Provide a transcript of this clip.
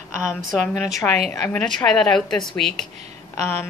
So I'm gonna try that out this week.